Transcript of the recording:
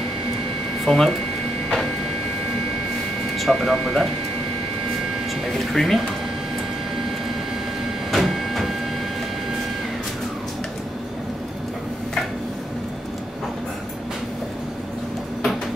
Full milk. Top it up with that to make it creamy.